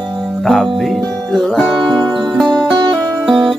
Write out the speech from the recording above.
Tabir gelap.